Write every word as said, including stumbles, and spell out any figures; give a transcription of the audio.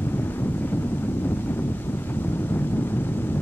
(no speech)